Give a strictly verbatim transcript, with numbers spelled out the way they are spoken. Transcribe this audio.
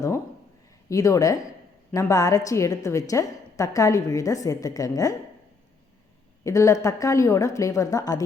இதோட நம்ம அரைச்சி எடுத்து வச்ச தக்காளி விழுதை சேர்த்துக்கங்க. இதில் தக்காளியோட ஃப்ளேவர் தான் அதிகம்.